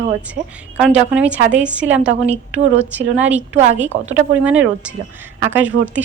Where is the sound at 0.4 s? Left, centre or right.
Right.